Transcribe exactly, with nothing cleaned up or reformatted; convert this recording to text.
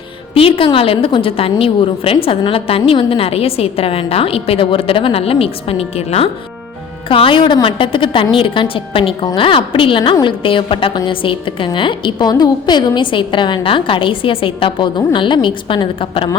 பீர்க்கங்காயிலேருந்து கொஞ்சம் தண்ணி ஊறும் ஃப்ரெண்ட்ஸ். அதனால் தண்ணி வந்து நிறைய சேர்த்துற வேண்டாம். இப்போ இதை ஒரு தடவை நல்லா மிக்ஸ் பண்ணிக்கிடலாம். காயோட மட்டத்துக்கு தண்ணி இருக்கான்னு செக் பண்ணிக்கோங்க. அப்படி இல்லைன்னா உங்களுக்கு தேவைப்பட்டால் கொஞ்சம் சேர்த்துக்கோங்க. இப்போ வந்து உப்பு எதுவுமே சேர்த்துற வேண்டாம், கடைசியாக சேர்த்தா போதும். நல்லா மிக்ஸ் பண்ணதுக்கப்புறமா.